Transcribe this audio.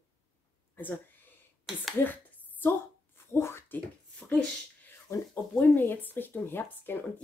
Also das riecht so fruchtig, frisch. Und obwohl wir jetzt Richtung Herbst gehen und